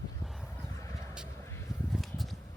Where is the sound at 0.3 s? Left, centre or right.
Centre.